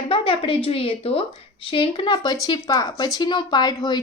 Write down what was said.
ત્યારબાદ આપણે જોઈએ તો શેન્કના પછીનો પાર્ટ હોય.